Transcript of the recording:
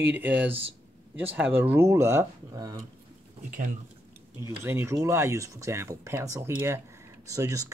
Is just have a ruler. You can use any ruler. I use, for example, pencil here. So just